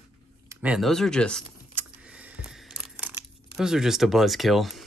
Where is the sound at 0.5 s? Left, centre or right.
Centre.